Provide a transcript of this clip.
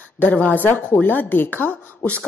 दरवाजा खोला, देखा उसका।